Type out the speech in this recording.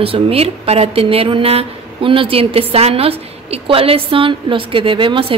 Consumir para tener unos dientes sanos y cuáles son los que debemos.